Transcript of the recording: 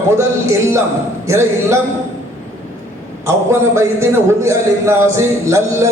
முதல் இல்லம், இறை இல்லம், அவ்வல பைத்தின் உதிஅ லின்னாசி.